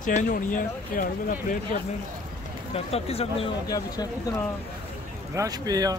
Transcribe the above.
چینج ہونی ہے، اے ہر ویلے پریڈ کرنے۔ تے تکی سکنے ہو اگے پچھے کتنا رش پیا۔